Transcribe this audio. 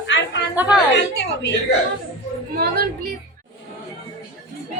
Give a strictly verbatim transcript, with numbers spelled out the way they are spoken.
আর কালকে হবে। মদন, প্লিজ।